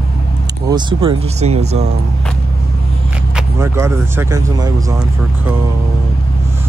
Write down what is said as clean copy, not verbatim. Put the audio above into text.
What was super interesting is when I got it, the check engine light was on for code.